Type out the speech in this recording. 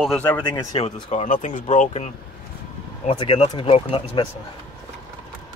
Holders, everything is here with this car. Nothing's broken. Once again, nothing's broken, nothing's missing.